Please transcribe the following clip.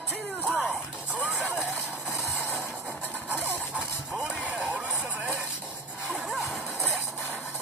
ボディがお留守だぜ。